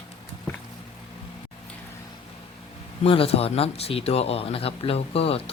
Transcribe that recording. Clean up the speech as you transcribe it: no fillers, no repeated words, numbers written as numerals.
เมื่อเราถอดน็อต4ตัวออกนะครับ เราก็